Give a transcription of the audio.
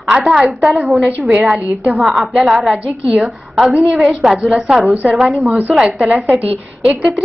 आता आयुक्तालय होण्याची वेळ आली तेव्हा आपल्याला राजकीय अभिनिवेश बाजूला सारून सर्वांनी महसूल आयुक्तालयासाठी एकत्रित.